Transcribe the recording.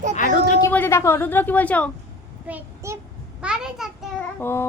আর রুদ্র কি বলছে দেখো, রুদ্র কি বলছো? ও।